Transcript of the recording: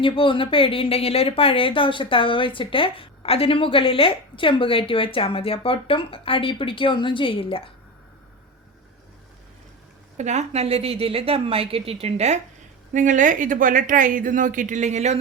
ഇനി പോകുന്ന പേടിയുണ്ടെങ്കിൽ ഒരു പഴയ ദോശത്തവ വെച്ചിട്ട് അതിന് മുകളിൽ ചെമ്പ് കയറ്റി വെച്ചാൽ മതി. അപ്പോൾ ഒട്ടും അടി പിടിക്കുകയൊന്നും ചെയ്യില്ല. ഇതാ നല്ല രീതിയിൽ ദമ്മായി കിട്ടിയിട്ടുണ്ട്. നിങ്ങൾ ഇതുപോലെ ട്രൈ ചെയ്ത് നോക്കിയിട്ടില്ലെങ്കിൽ ഒന്ന്